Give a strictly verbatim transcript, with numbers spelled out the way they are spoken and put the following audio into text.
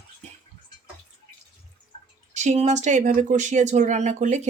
শিং মাছটা এভাবে কষিয়ে ঝোল রান্না করলে।